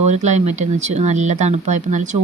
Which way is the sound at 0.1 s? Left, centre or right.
Centre.